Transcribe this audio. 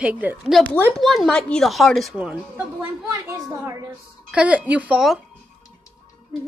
Pick this. The blimp one might be the hardest one. The blimp one is the hardest. Because you fall.